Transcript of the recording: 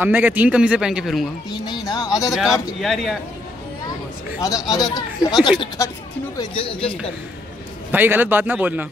अब मैं क्या 3 कमीज़ें पहन के फिरूंगा? 3 नहीं ना, आधा आधा काट के। यार, आधा आधा आधा काट के तीनों को एडजस्ट कर। भाई गलत बात ना बोलना।